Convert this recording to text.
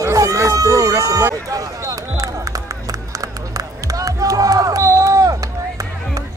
That's a nice throw. That's a nice.